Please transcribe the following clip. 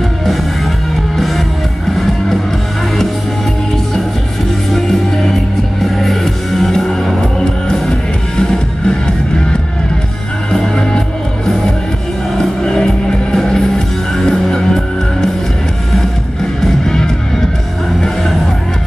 I used to be such a sweet, sweet thing today. You got a hold of me. I open doors for any old lady. I help the blind to see. I got the